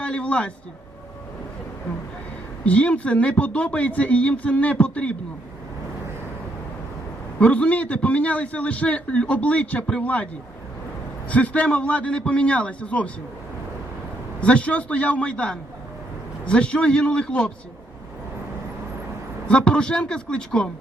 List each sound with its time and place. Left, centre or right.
0.0 s a sound: centre
2.6 s a man's voice: centre
7.3 s a man's voice: centre
11.3 s a man's voice: centre
14.4 s a man's voice: centre
19.5 s a man's voice: centre